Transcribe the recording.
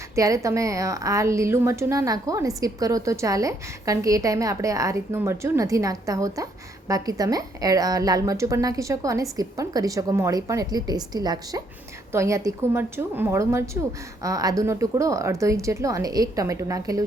ત્યારે તમે આ લીલું મરચું ના નાખો અને સ્કીપ કરો તો ચાલે, કારણ કે એ ટાઈમે આપણે આ રીતનું મરચું નથી નાખતા હોતા. બાકી તમે લાલ મરચું પણ નાખી શકો અને સ્કીપ પણ કરી શકો, મોળી પણ એટલી ટેસ્ટી લાગશે. તો અહીંયા તીખું મરચું, મોળું મરચું, આદુનો ટુકડો અડધો ઇંચ જેટલો અને એક ટમેટું નાખેલું.